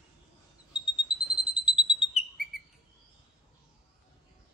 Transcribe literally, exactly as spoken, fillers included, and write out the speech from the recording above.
(no speech)